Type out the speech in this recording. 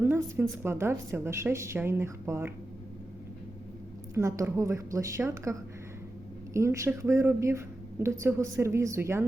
В нас він складався лише з чайних пар. На торгових площадках інших виробів до цього сервізу я